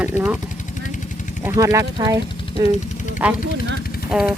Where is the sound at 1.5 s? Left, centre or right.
Centre.